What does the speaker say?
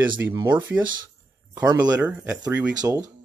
Is the Morpheus Karmelitter at 3 weeks old.